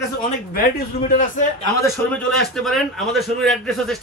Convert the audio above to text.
অনেক varieties room heater আছে, আমাদের শোরুমে চলে আসতে পারেন। আমাদের শোরুমের অ্যাড্রেসও চেষ্টা।